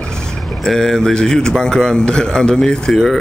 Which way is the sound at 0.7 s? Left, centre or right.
Centre.